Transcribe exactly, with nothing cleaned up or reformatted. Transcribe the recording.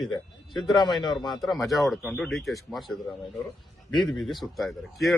ಇದೆ. ಸಿದ್ದರಾಮಯ್ಯನವರು ಮಾತ್ರ ಮಜಾ ಹೊಡ್ಕೊಂಡು ಡಿ ಕೆ ಶಿವಕುಮಾರ್, ಸಿದ್ದರಾಮಯ್ಯನವರು ಬೀದಿ ಬೀದಿ ಸುತ್ತಾ ಇದ್ದಾರೆ. ಕೇಳ.